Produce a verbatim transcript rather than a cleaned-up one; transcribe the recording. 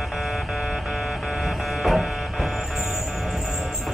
(no speech)